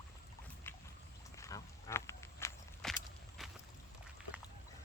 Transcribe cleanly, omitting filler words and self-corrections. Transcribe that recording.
เอาเอา